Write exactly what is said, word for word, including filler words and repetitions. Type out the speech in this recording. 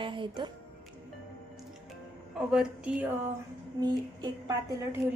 आहे तर वरती मी एक पातेलं ठेवलं.